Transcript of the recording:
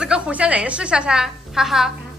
这个互相认识一下噻，哈哈。